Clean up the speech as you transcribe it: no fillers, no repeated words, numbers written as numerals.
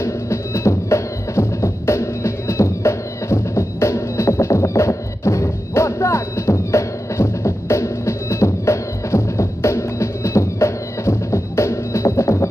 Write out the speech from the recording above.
Вот так!